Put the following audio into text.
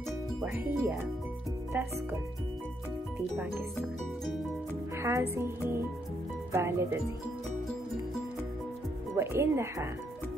وهي تسكن في باكستان. هذه والدتي وإنها.